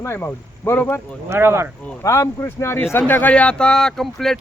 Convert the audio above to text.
नाही माऊली, बरोबर? बरोबर. रामकृष्ण हरी. संध्याकाळी आता कंप्लीट.